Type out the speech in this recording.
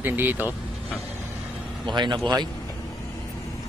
Dito. Buhay na buhay.